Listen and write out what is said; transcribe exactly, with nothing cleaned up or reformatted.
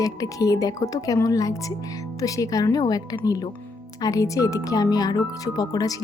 একটা খেয়ে দেখো তো কেমন লাগছে। তো সে কারণে ও একটা নিল। আর এই যে এদিকে আমি আরও কিছু পকোড়া ছিল।